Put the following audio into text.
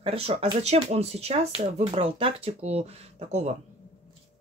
Хорошо, а зачем он сейчас выбрал тактику такого?